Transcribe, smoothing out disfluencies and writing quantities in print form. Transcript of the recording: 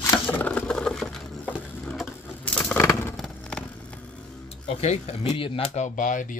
Okay, immediate knockout by the